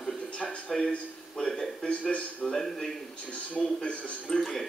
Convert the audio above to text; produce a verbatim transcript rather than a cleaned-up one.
Good for taxpayers? Will it get business lending to small business moving again?